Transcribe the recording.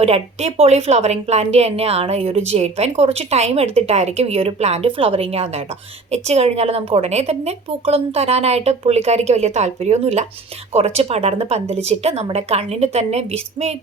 ഒരു അടിപൊളി flowering plant തന്നെയാണ് ഈ ഒരു ജേഡ് വൈൻ. കുറച്ച് ടൈം എടുത്തിട്ടായിരിക്കും ഈ ഒരു പ്ലാന്റ് ഫ്ലവറിങ് ആവുന്നത് കേട്ടോ. വെച്ച് കഴിഞ്ഞാൽ നമുക്ക് ഉടനെ തന്നെ പൂക്കളൊന്നും തരാനായിട്ട് പുള്ളിക്കാരിക്ക് വലിയ താല്പര്യമൊന്നുമില്ല. കുറച്ച് പടർന്ന് പന്തലിച്ചിട്ട് നമ്മുടെ കണ്ണിന് തന്നെ വിസ്മയിപ്പിക്കുന്ന.